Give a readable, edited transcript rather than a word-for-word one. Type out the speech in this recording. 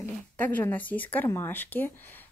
Также у нас есть кармашки.